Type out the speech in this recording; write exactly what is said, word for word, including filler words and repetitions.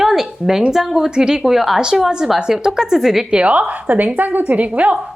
냉장고 드리고요. 아쉬워하지 마세요. 똑같이 드릴게요. 자, 냉장고 드리고요.